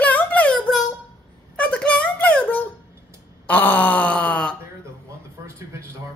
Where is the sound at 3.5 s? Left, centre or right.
Left.